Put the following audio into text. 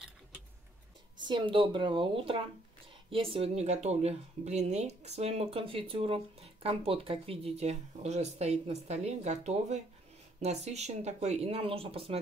Всем доброго утра! Я сегодня готовлю блины к своему конфитюру. Компот, как видите, уже стоит на столе, готовый, насыщен такой. И нам нужно посмотреть.